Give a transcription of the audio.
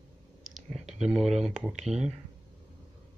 Tá demorando um pouquinho.